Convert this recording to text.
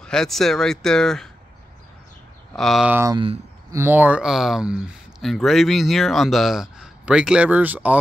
Headset right there. More engraving here on the brake levers.